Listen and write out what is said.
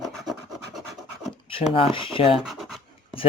13.